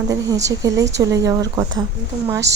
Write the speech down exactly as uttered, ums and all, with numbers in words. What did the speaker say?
আমাদের হেসে খেলেই চলে যাওয়ার কথা, কিন্তু মাস।